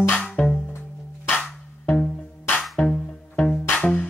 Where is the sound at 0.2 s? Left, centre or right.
Centre.